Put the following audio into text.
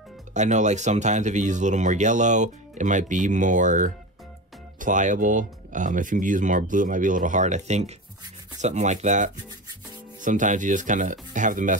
I know like sometimes if you use a little more yellow, it might be more pliable. If you use more blue, it might be a little hard, I think. Something like that. Sometimes you just kind of have to mess